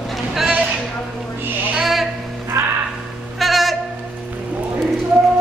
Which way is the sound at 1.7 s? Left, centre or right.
Centre.